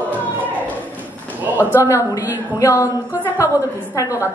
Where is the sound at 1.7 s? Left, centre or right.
Left.